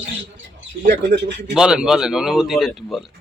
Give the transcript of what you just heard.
বলেন বলেন, অনুভূতিটা একটু বলেন।